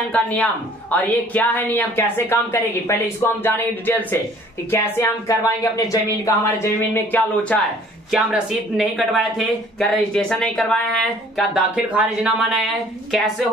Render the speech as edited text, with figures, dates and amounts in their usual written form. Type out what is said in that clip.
का नियम, और ये क्या है नियम, कैसे काम करेगी, पहले इसको हम जानेंगे डिटेल से कि कैसे हम करवाएंगे अपने जमीन का, हमारे जमीन में क्या लोचा है, क्या हम रसीद नहीं कटवाए थे, क्या रजिस्ट्रेशन नहीं करवाए हैं, क्या दाखिल खारिजनामा नहीं है, कैसे।